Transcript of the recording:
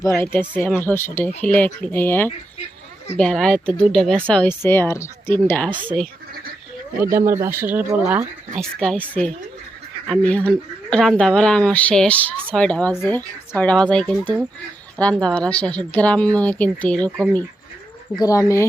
বেড়াইতেছে আমার শ্বশুরে খিলে খিলাইয়া বেড়ায়। তো দুইটা বেচা হয়েছে আর তিনটা আছে। এটা আমার বাসরের পোলা আজকে আইছে। আমি এখন রান্দা বাড়া আমার শেষ, 6টা বাজে। 6টা বাজায় কিন্তু রান্দা বাড়া শেষ। গ্রাম কিন্তু এরকমই, গ্রামে।